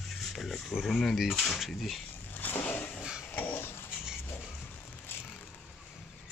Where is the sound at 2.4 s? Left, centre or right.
Left.